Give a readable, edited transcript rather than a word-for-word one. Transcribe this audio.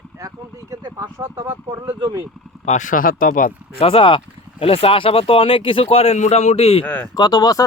এখন তো এখান থেকে 500 হাত তফাৎ পটলের জমি। 500 হাত তফাৎ। চাচা, তাহলে চাষাবাদ তো অনেক কিছু করেন মোটামুটি। হ্যাঁ। কত বছর?